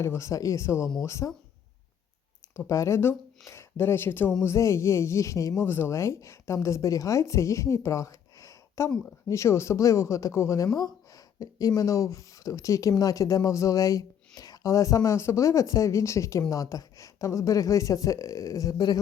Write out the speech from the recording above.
Альвуса і Соломуса попереду. До речі, в цьому музеї є їхній мавзолей, там, де зберігається їхній прах. Там нічого особливого такого нема, іменно в тій кімнаті, де мавзолей. Але саме особливе це в інших кімнатах. Там збереглися.